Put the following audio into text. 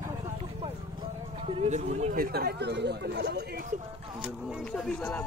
उधर घुमा, खेत तरफ पूरा घुमा, उधर घुमा।